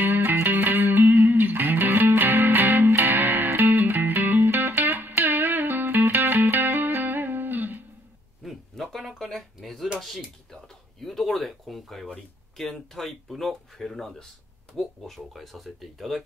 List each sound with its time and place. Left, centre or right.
0.0 s music: right
8.4 s a sound: centre
12.5 s speech: centre